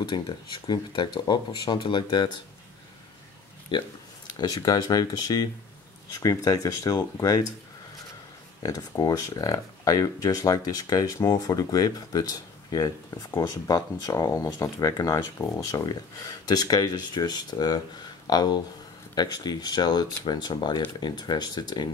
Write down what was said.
Putting the screen protector up or something like that. Yeah, as you guys maybe can see, screen protector is still great. And of course, I just like this case more for the grip, but yeah, of course the buttons are almost not recognizable. So yeah, this case is just, I will actually sell it when somebody have interested in.